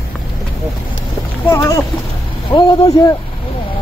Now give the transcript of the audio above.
好，好，多谢。